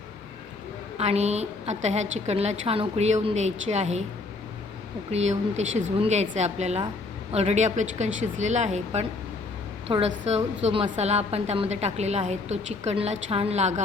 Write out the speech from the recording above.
आणि आता ह्या चिकनला छान उकळी येऊन द्यायची आहे. उकळी येऊन ते शिजवून घ्यायचं आहे आपल्याला. ऑलरेडी आपलं चिकन शिजलेलं आहे, पण थोडंसं जो मसाला आपण त्यामध्ये टाकलेला आहे तो चिकनला छान लागावा.